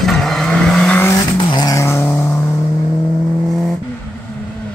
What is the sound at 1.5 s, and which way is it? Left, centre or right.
Vehicle, left.